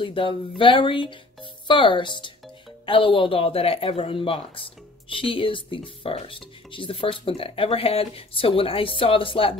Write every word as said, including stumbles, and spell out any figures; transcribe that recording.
The very first L O L doll that I ever unboxed. She is the first. She's the first one that I ever had. So when I saw the slap